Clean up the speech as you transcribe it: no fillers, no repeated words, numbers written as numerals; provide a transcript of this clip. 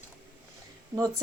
Ну, це